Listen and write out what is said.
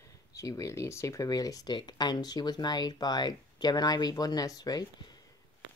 She really is super realistic, and she was made by Gemini Reborn Nursery.